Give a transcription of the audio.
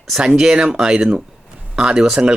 സഞ്ചയനം ആയിരുന്നു ആ ദിവസങ്ങൾ.